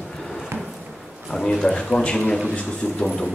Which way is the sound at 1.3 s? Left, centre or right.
Centre.